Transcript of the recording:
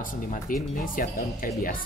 Langsung dimatiin, ini shutdown kayak biasa.